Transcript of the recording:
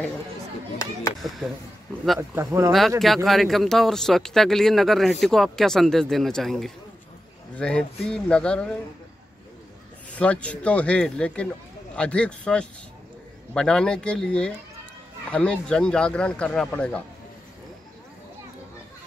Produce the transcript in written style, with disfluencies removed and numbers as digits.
क्या कार्यक्रम था और स्वच्छता के लिए नगर रेहटी को आप क्या संदेश देना चाहेंगे? रेहटी नगर स्वच्छ तो है, लेकिन अधिक स्वच्छ बनाने के लिए हमें जन जागरण करना पड़ेगा।